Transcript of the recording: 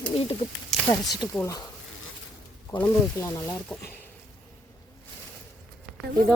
வீட்டுக்கு பறிச்சுட்டு போகலாம். குழம்பு வைக்கலாம், நல்லாயிருக்கும். இதான்.